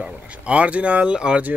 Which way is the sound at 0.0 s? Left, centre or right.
Centre.